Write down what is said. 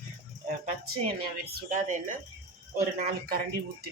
பச்சை எண்ணெய் சுடாத எண்ணெய் ஒரு 4 கரண்டி ஊற்றி.